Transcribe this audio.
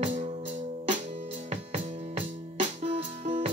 (no speech)